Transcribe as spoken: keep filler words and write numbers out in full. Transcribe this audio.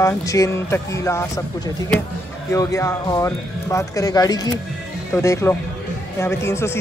जिन, tequila सब कुछ है, ठीक है। ये हो गया। और बात करें गाड़ी की तो देख लो यहाँ पे तीन सौ।